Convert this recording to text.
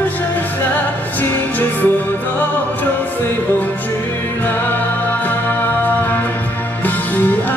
剩下，心之所动，就随风去了。